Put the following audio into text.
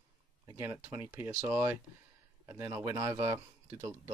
again at 20 psi, and then I went over, did the